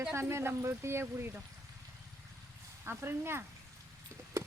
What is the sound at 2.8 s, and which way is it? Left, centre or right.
Speech, right.